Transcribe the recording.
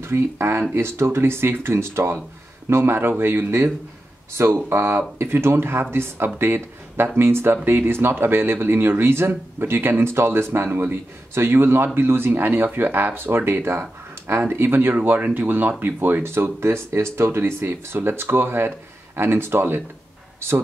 3 and is totally safe to install no matter where you live. So if you don't have this update, that means the update is not available in your region, but you can install this manually. So you will not be losing any of your apps or data, and even your warranty will not be void. So this is totally safe. So let's go ahead and install it. So